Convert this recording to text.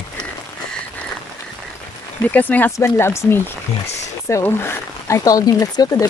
Because my husband loves me. Yes. So I told him, let's go to the